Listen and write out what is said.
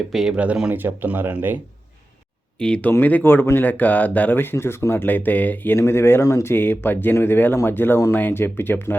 చెప్పి బ్రదర్ మనకి చెప్తున్నారండి. ఈ 9 కోడిపుంజుల యొక్క ధర విషయం చూసుకున్నట్లయితే 8,000 నుంచి 18,000 మధ్యలో ఉన్నాయని చెప్పి చెప్తున్నారు.